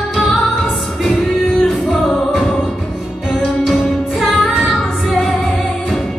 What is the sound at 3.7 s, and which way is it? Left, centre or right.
Music, centre.